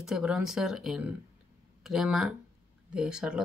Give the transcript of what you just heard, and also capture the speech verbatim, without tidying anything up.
Este bronzer en crema de Charlotte.